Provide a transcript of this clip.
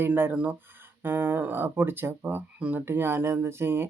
ഉണ്ടായിരുന്നു പൊടിച്ചപ്പോൾ. എന്നിട്ട് ഞാൻ എന്താ വെച്ച് കഴിഞ്ഞാൽ.